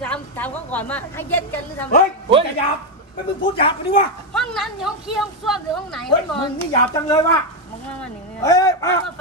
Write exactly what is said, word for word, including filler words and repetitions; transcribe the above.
ถามถามเขาก่อนว่าให้เย็ดกันหรือทำ เฮ้ยจะหยาบไม่มึงพูดหยาบกันดิวะ ห้องน้ำห้องขี้ห้องส้วมหรือห้องไหน เฮ้ย ห้องนอน มึงนี่หยาบจังเลยวะ มองมามาหนึ่ง เฮ้ยมา